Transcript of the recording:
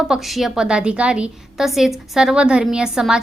पक्षीय पदाधिकारी तसेच सर्वधर्मीय समाज.